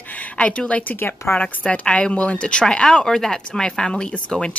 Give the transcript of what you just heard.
I do like to get products that I am willing to try out or that my family is going to.